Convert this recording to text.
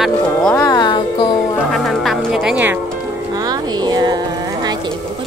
Của cô Thanh Thanh Tâm nha cả nhà. Đó thì hai chị cũng có.